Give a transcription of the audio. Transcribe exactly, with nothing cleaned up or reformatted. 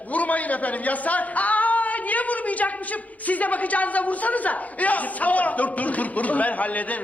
Vurmayın efendim, yasak. Aa, niye vurmayacakmışım? Siz de bakacağınıza vursanıza. Ya, Dur dur dur dur ben hallederim.